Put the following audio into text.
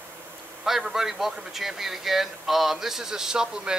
Hi everybody, welcome to Champion again. This is a supplement.